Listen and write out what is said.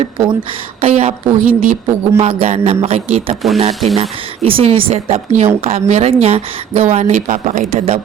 Cellphone, kaya po hindi po gumagana. Makikita po natin na isiniset up niya yung camera niya, gawa na ipapakita daw.